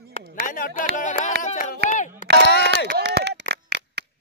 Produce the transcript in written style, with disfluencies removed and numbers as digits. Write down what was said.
नहीं नहीं, अटका अटका, आराम से, आराम से।